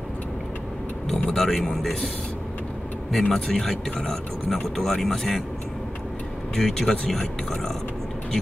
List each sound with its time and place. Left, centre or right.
1.0 s speech: centre
3.1 s speech: centre
6.5 s speech: centre